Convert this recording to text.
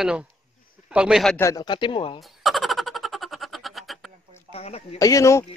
Ano? Pag may hadhad, ang kati mo ha. Ayun oh.